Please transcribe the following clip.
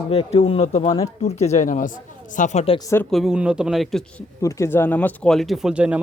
একটি উন্নত মানের তুর্কি জায়নামাজ, সাফাটেক্সের খুবই উন্নত মানের একটি তুর্কি জায়নামাজ, কোয়ালিটি ফুল জায়নামাজ।